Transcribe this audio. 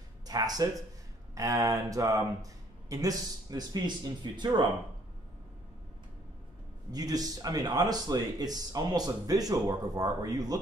Tacit. And in this piece, In Futurum, you just, I mean, honestly, it's almost a visual work of art where you look